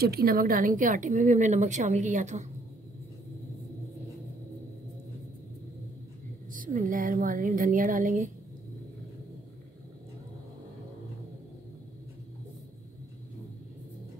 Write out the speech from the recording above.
चुटकी नमक डालेंगे, आटे में भी हमने नमक शामिल किया था। बिस्मिल्लाहिर्रहमानिर्रहीम। धनिया डालेंगे।